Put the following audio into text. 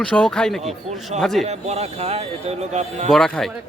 সহ খায় নাকি? ফুল ভাজি? বড়া খায়, এটা হলো আপনার বড়া খায়।